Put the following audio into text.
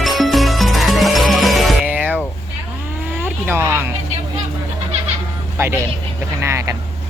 มาแล้ว พี่น้อง ไปเดินไปข้างหน้ากัน